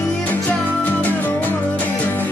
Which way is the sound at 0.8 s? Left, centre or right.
Left.